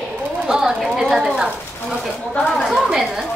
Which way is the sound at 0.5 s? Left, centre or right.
Centre.